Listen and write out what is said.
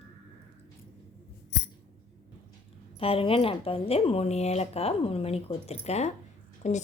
பாருங்கள், நான் இப்போ வந்து 3 ஏலக்காய் 3 மணி கோர்த்துருக்கேன். கொஞ்சம்.